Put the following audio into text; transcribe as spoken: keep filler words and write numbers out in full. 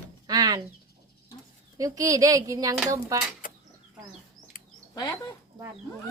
อ่าน มิวกี้ได้กินยังต้มปลา ไปแล้วไป บ้าน